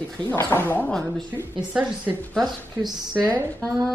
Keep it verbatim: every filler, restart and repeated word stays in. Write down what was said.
Écrit noir sur blanc euh, dessus. Et ça, je sais pas ce que c'est.